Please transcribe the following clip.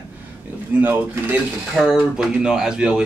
You know, the ladies with curve, but you know, as we always